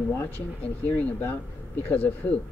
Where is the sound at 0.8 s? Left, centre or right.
Left.